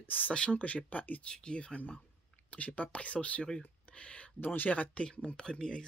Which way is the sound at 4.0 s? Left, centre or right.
Left.